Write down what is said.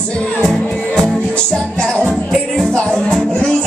Shut down 85.